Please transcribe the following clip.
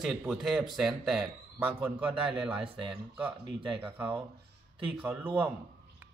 ศิษย์ปู่เทพแสนแตก บางคนก็ได้หลายๆแสนก็ดีใจกับเขา ที่เขาร่วม